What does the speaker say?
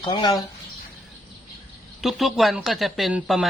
ของเรา ทุกๆวันก็จะเป็นประมาณ